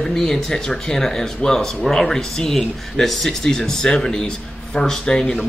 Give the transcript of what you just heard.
In Texarkana as well. So we're already seeing that 60s and 70s first thing in the